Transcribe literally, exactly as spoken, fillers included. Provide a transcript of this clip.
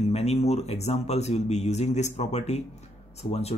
In many more examples you will be using this property. So one should